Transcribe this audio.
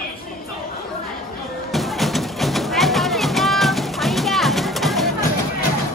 来，尝一下。